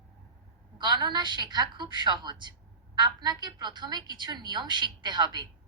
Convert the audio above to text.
গণনা শেখা খুব সহজ। আপনাকে প্রথমে কিছু নিয়ম শিখতে হবে।